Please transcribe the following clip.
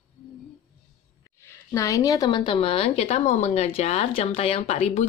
Nah, ini ya teman-teman, kita mau mengejar jam tayang 4000